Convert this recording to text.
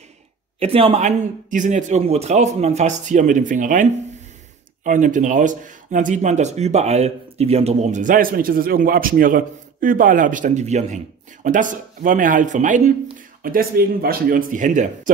Jetzt nehmen wir mal an, die sind jetzt irgendwo drauf und man fasst hier mit dem Finger rein und nimmt den raus und dann sieht man, dass überall die Viren drumherum sind. Sei es, wenn ich das jetzt irgendwo abschmiere, überall habe ich dann die Viren hängen. Und das wollen wir halt vermeiden und deswegen waschen wir uns die Hände. So,